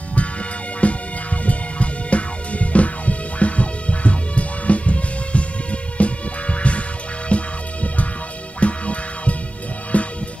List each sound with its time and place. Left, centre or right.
0.7 s music: left